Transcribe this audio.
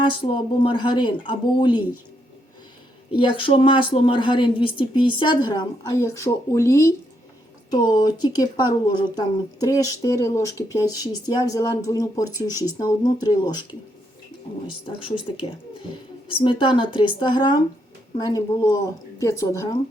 Масло або маргарин, або олій. Якщо масло, маргарин 250 грам, а якщо олій, то тільки пару ложок, там 3, 4 ложки, 5, 6. Я взяла двойну порцію 6, на одну 3 ложки. Ось так, щось таке. Сметана 300 грам, у мене було 500 грам.